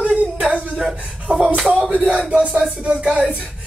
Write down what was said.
In the next video. I'm from Star Video and Dust Studios, guys.